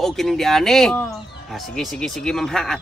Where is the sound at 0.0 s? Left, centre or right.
Centre.